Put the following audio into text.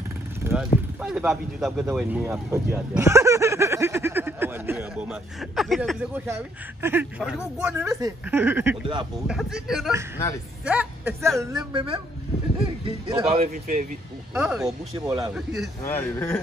Ale. Mwen se pa piti, t ap gentan wè nen ap pandye atè a. A wè nen an bò machin. Se konsa, wi. Pa di gwo nen, mesye. On drapo, wi. Ti nen, non? Ann ale. Se sèl nen mwen menm. On pa wè vit fè vit. Ou bouche bò la, wi. Ann ale.